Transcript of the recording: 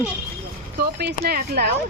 100 piece ને એટલા.